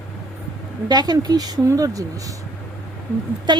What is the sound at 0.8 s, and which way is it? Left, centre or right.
Speech, right.